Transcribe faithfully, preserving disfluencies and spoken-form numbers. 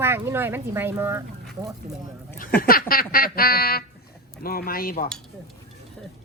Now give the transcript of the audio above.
ว่างนิดหน่อยมันสิไหมหมอโอ้สิไหมหมอ หมอไม่บ่